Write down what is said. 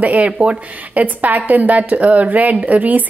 The airport. It's packed in that red.